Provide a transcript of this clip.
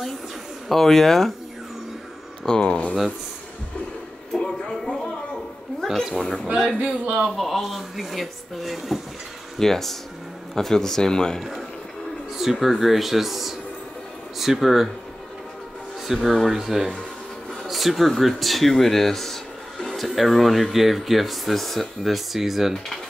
Oh yeah? Oh, that's wonderful. But I do love all of the gifts that I did get. Yes, I feel the same way. Super gracious, super, super, what do you say? Super gratuitous to everyone who gave gifts this season.